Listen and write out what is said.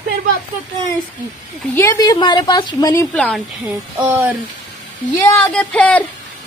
फिर बात करते हैं इसकी, ये भी हमारे पास मनी प्लांट है। और ये आगे फिर।